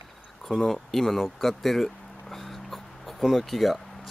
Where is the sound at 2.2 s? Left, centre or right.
Centre.